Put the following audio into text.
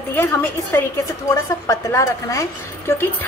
दिए। हमें इस तरीके से थोड़ा सा पतला रखना है क्योंकि।